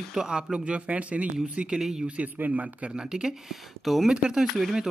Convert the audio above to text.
तो आप लोग जो है फ्रेंड्स यानी यूसी के लिए यूसी स्पेंड मत करना, ठीक है। तो उम्मीद करता हूँ इस वीडियो में।